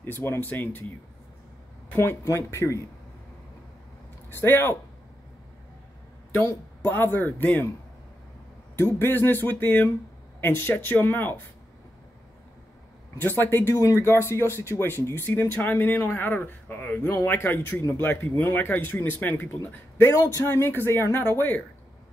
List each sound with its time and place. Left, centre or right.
0.0 s speech: left
2.2 s speech: left
4.3 s speech: left
6.4 s speech: left
8.7 s speech: left
13.2 s speech: left